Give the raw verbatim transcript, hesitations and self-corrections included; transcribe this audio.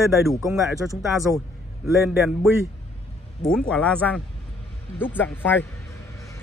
Đầy đủ công nghệ cho chúng ta rồi. Lên đèn bi, bốn quả la răng, đúc dạng phay.